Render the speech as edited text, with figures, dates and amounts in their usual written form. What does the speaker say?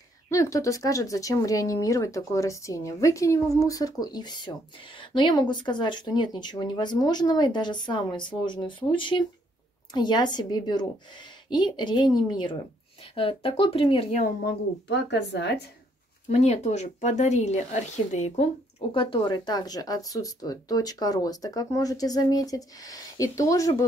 Ну и кто-то скажет, зачем реанимировать такое растение? Выкинь его в мусорку и все. Но я могу сказать, что нет ничего невозможного, и даже самые сложные случаи я себе беру и реанимирую. Такой пример я вам могу показать. Мне тоже подарили орхидейку, у которой также отсутствует точка роста, как можете заметить. И тоже был.